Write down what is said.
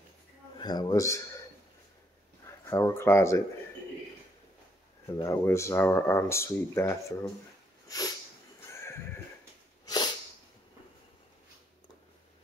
That was our closet. And that was our ensuite bathroom.